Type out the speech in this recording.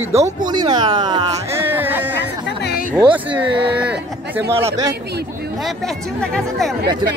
Dou um pulinho lá. É. Também. Você mora lá perto? É pertinho da casa dela. Pertinho da